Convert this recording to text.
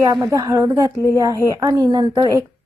यामध्ये हळद घातलेली आहे आणि नंतर एक